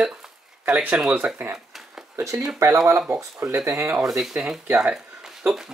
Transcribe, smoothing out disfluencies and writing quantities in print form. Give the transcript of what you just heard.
Collection बोल सकते हैं। तो चलिए पहला वाला बॉक्स खोल लेते हैं और देखते हैं क्या है। तो।